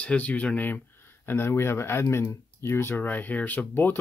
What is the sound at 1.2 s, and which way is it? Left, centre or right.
Speech, left.